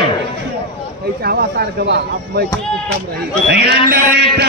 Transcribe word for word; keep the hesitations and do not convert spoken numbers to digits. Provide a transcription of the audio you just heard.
लेकिन अंडर।